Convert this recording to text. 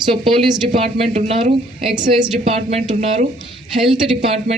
So police department ఉన్నారు, excise department ఉన్నారు, health department.